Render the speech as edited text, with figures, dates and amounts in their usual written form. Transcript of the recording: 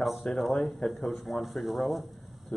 Cal State LA head coach Juan Figueroa to